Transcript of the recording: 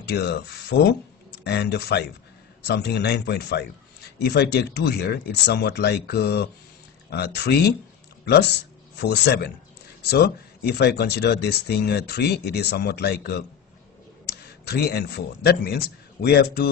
4 and 5, something 9.5. If I take 2 here, it's somewhat like 3 plus 4, 7. So if I consider this thing 3, it is somewhat like 3 and 4. That means we have to